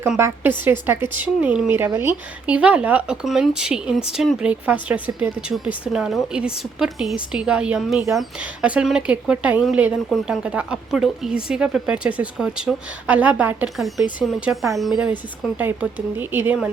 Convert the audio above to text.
Welcome back to Shreshta Kitchen. నేను మీ రవలి. ఇవాళ ఒక మంచి instant breakfast recipe అయితే చూపిస్తున్నాను. ఇది సూపర్ టేస్టీగా, యమ్మీగా, అసలు మనకి ఎక్కువ టైం లేదనుకుంటాం కదా, అప్పుడు ఈజీగా ప్రిపేర్ చేసేసుకోవచ్చు. అలా బ్యాటర్ కలిపేసి మంచిగా ప్యాన్ మీద వేసేసుకుంటే అయిపోతుంది. ఇదే మన